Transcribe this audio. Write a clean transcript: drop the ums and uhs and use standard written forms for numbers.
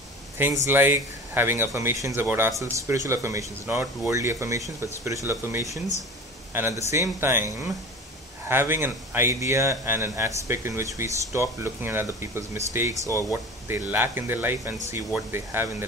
Things like having affirmations about ourselves, spiritual affirmations, not worldly affirmations, but spiritual affirmations. And at the same time, having an idea and an aspect in which we stop looking at other people's mistakes or what they lack in their life and see what they have in their